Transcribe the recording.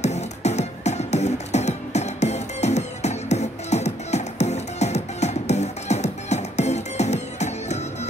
(no speech)